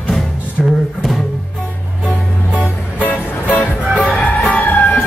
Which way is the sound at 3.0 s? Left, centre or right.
Left.